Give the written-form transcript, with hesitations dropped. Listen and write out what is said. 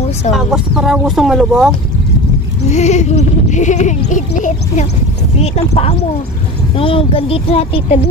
Usong. Gusto parang gustong malubog. Liit-liit na. Liit ng paa mo. Nung dito na Tita.